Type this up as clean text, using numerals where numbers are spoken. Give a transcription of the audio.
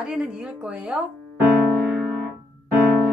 아래는 이을 거예요.